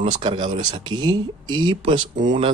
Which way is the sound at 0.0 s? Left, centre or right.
Right.